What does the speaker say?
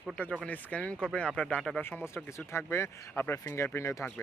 পাসপোর্টটা যখন স্ক্যানিং করবেন, আপনার ডাটাটা সমস্ত কিছু থাকবে, আপনার ফিঙ্গারপ্রিন্টও থাকবে।